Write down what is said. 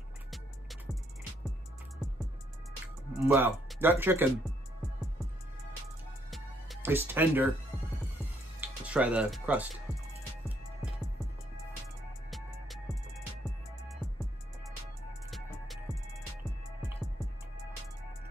Wow, that chicken is tender. Let's try the crust.